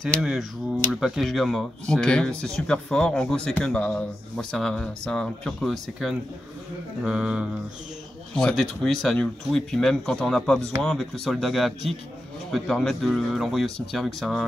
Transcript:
Mais je joue le package Gamma. C'est super fort. En Go Second, bah, moi c'est un pur Go Second. Ça détruit, ça annule tout. Et puis même quand on n'en a pas besoin, avec le soldat galactique, tu peux te permettre de l'envoyer au cimetière vu que c'est un